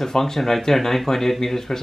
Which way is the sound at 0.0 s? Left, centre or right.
Centre.